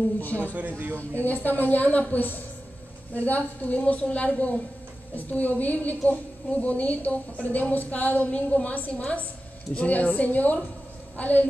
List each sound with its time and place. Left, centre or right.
0.6 s speech: right
1.2 s a woman's voice: left